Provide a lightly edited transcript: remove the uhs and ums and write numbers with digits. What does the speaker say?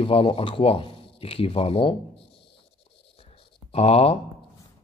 Équivalent à quoi? Équivalent à.